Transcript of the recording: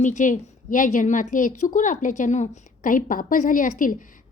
या जन्मातले चुकून आपल्याच्यानं काही पापं झाले असतील.